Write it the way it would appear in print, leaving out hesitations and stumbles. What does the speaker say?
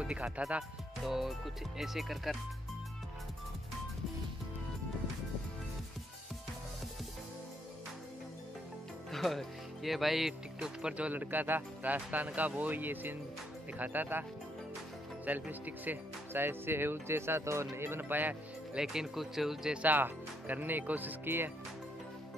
दिखाता था, तो कुछ ऐसे कर कर। तो ये भाई टिकटॉक पर जो लड़का था राजस्थान का, वो ये सीन दिखाता था सेल्फी स्टिक से। शायद से उस जैसा तो नहीं बन पाया, लेकिन कुछ उस जैसा करने की कोशिश की है।